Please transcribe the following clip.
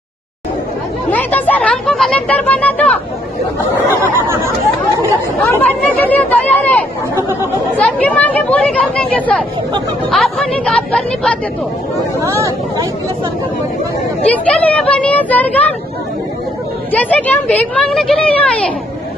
नहीं तो सर हमको कलेक्टर बना दो, हम बनने के लिए तैयार है, सबकी मांगे पूरी कर देंगे सर। आपको नहीं, आप कर नहीं पाते तो किसके लिए बनी है सरकार? जैसे कि हम भीख मांगने के लिए यहाँ आए हैं।